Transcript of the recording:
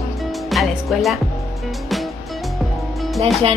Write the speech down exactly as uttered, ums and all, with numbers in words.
A la escuela. La